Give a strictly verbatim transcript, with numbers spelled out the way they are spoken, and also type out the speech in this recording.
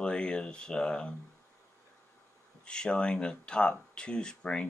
Is uh, showing the top two springs.